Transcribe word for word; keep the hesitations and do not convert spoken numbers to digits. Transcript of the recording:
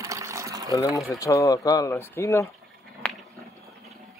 Ya le hemos echado acá a la esquina.